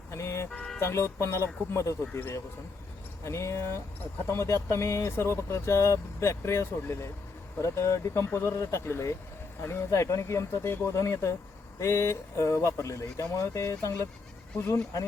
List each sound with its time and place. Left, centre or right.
0.1 s music: left
0.8 s speech: left
3.2 s speech: left